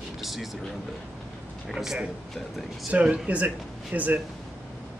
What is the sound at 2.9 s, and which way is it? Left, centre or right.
Speech, right.